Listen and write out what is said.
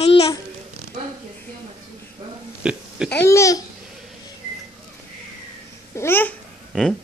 Bonne question, Mathieu. Bonne.